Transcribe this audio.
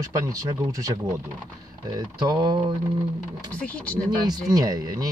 Panicznego uczucia głodu. To nie Psychiczny bardziej. istnieje. Nie.